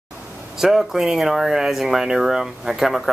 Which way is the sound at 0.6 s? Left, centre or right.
Centre.